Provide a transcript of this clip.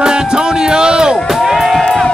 Antonio!